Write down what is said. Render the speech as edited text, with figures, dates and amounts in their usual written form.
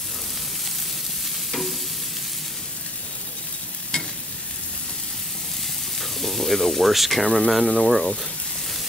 Probably the worst cameraman in the world.